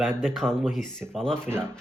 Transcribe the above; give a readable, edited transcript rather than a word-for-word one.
Bende kalma hissi falan filan.